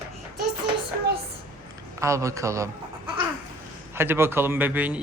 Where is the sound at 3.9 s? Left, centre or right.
Centre.